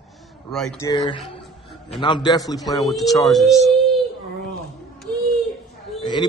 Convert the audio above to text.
Right there. And I'm definitely playing with the Chargers.